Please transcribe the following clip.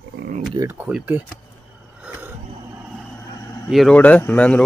Gate खोल के ये रोड है, मेन रोड।